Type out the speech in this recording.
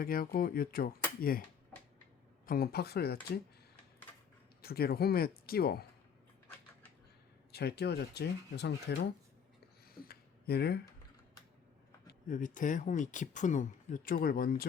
여기 하고 요쪽 얘 방금 팍 소리 났지? 두 개를 홈에 끼워. 잘 끼워졌지? 이 상태로 얘를 요 밑에 홈이 깊은 홈 요쪽을 먼저.